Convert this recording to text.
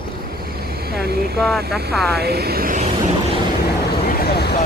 แถวนี้ก็จะขาย